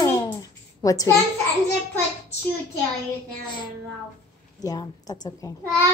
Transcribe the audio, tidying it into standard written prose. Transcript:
What's sweetie? Sometimes I put two tails in their mouth. Yeah, that's okay.